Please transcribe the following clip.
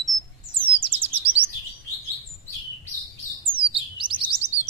(no speech)